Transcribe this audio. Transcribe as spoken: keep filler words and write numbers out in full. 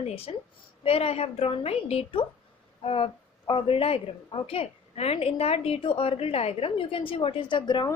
Where I have drawn my D two uh, Orgel diagram. Okay, and in that D two Orgel diagram you can see what is the ground.